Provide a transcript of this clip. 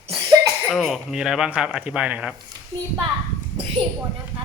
โอ้มีอะไรบ้างครับ อธิบายหน่อยครับ มีปลามีหัวนะครับ